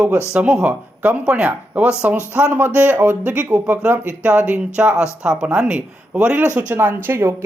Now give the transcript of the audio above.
समूह, कंपन्या व संस्थांमध्ये औद्योगिक उपक्रम इत्यादींच्या आस्थापनांनी वरील सूचनांचे योग्य.